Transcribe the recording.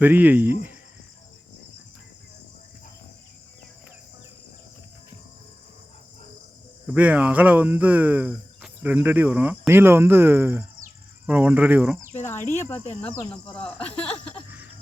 பெரிய ஈ. எப்படியும் அகலம் வந்து 2 அடி வரும், நீளம் வந்து ஒரு 1.5 அடி வரும். இப்போ இதை அடியை பார்த்து என்ன பண்ண போறோம்?